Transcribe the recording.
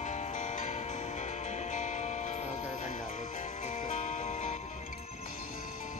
No. Uttarakhand Lake.